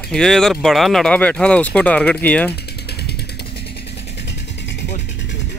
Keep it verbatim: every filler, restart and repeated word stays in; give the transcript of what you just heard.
ये इधर बड़ा नड़ा बैठा था, उसको टारगेट किया।